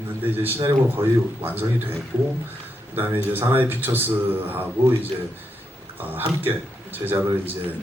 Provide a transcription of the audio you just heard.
있는데 이제 시나리오가 거의 완성이 됐고 그다음에 이제 사나이 픽처스하고 이제 함께 제작을 이제.